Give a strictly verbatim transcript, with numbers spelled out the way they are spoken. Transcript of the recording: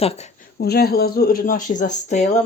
Так, вже глазур наші застила.